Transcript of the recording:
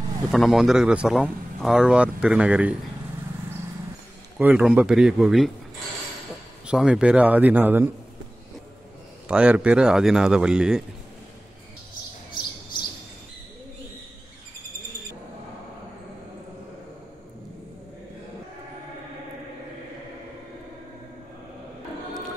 இப்போ நம்ம வந்திருக்கிற ஸ்தலம் ஆழ்வார் திருநகரி கோவில். ரொம்ப பெரிய கோவில். சுவாமி பேர் ஆதிநாதன், தாயார் பேர் ஆதிநாதவல்லி.